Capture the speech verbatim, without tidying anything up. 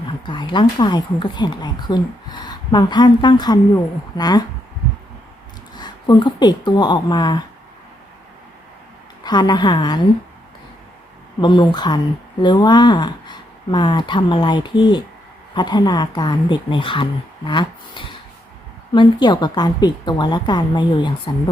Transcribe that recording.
ลังกาย ร่างกายคุณก็แข็งแรงขึ้น บางท่านตั้งครรภ์อยู่นะ คุณก็ปลีกตัวออกมา ทานอาหาร บำรุงครรภ์หรือว่า มาทำอะไรที่พัฒนาการเด็กในครรภ์นะ มันเกี่ยวกับการปลีกตัวและการมาอยู่อย่างสันโดษ